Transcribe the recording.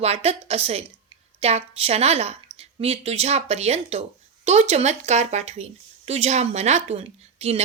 वाटत असेल त्या क्षणाला मी तुझ्यापर्यंत तो चमत्कार पाठवीन. तुझ्या मनातून ती.